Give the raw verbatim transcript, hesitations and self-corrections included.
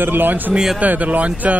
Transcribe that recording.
तर लॉन्च मी येत आहे, तर लॉन्चच्या.